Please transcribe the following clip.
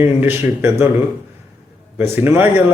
Industry పెద్దలు ఒక సినిమాకి.